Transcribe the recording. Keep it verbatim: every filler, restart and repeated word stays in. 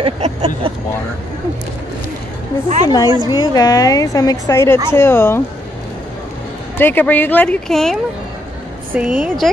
This is water. This is a nice view, guys. I'm excited too. Jacob, are you glad you came? See, Jacob.